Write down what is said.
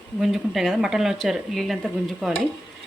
గుంజుకుంటాయి కదా, మటన్లో వచ్చే నీళ్ళంతా గుంజుకోవాలి.